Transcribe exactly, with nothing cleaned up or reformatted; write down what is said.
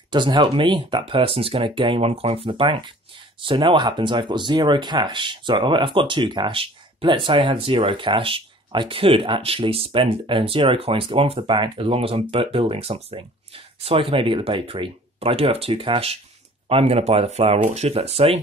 Doesn't help me. That person's gonna gain one coin from the bank. So now what happens, I've got zero cash. So I've got two cash, but let's say I had zero cash. I could actually spend um, zero coins, get one for the bank, as long as I'm building something. So I can maybe get the bakery, but I do have two cash. I'm gonna buy the flower orchard, let's say.